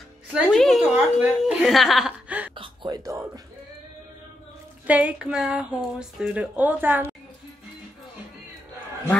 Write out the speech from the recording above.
Sledeći put ovakve. Kako je dobro. Take my horse to the old town.